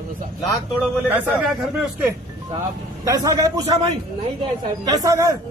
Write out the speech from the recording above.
लाख तोड़ो बोले। कैसा गया घर में उसके? कैसा गए पूछा भाई? नहीं गए साहब। कैसा गए?